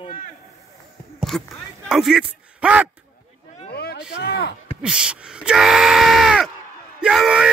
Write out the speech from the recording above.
Auf jetzt! Hopp! Ja! Jawohl!